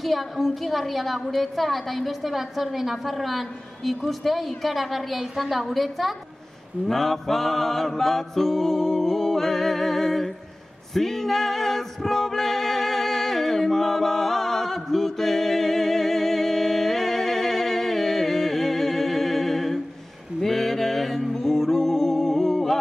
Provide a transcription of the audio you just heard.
Hunkigarria da guretzat, hainbeste batzorde Nafarroan ikustea, ikaragarria izan da guretzat. Nafar batzuek zinez problema bat dute. Beren burua.